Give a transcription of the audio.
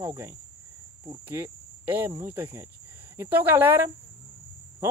Alguém, porque é muita gente. Então, galera,